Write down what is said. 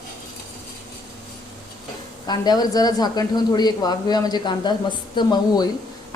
कांद्यावर जरा झाकण ठेवून थोडी एक वाफ घेऊया, म्हणजे कांदा मस्त मऊ होईल.